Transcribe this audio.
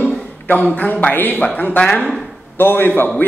Trong tháng 7 và tháng 8, tôi và quý